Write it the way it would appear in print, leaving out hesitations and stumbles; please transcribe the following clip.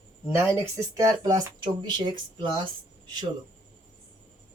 9 x square plus 24 x plus 16।